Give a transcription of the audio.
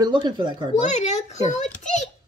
Been looking for that card. What a cool.